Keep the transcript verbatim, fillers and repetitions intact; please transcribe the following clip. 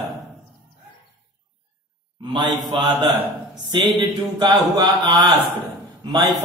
My father said to का हुआ asked. My.